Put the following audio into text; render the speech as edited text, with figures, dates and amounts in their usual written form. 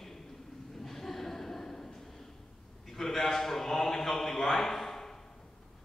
He could have asked for a long and healthy life.